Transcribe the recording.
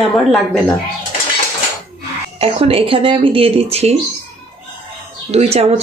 আমার লাগবে না। এখন এখানে আমি দিয়ে দিচ্ছি 2 চামচ।